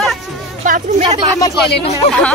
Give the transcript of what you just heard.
Bathroom जाते हुए मत ले लेना।